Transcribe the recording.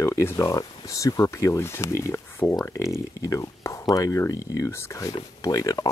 is not super appealing to me for a, primary use kind of bladed